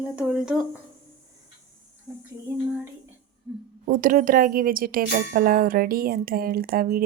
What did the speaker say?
ಎಲ್ಲ ತೊಳೆದು ಕ್ಲೀನ್ ಮಾಡಿ ಉದುರುದ್ರಾಗಿ ವೆಜಿಟೇಬಲ್ ಪಲಾವ್ ರೆಡಿ ಅಂತ ಹೇಳ್ತಾ. ವಿಡಿಯೋ.